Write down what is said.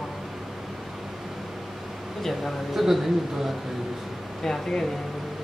不简单的。这个灵敏度还可以，就是。对啊，这个灵敏度。